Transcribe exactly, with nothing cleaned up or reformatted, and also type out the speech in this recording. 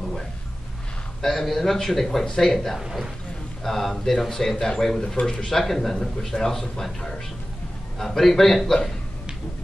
The way. I, I mean, I'm not sure they quite say it that way. Um, they don't say it that way with the First or Second Amendment, which they also find tiresome. Uh, but, but again, look,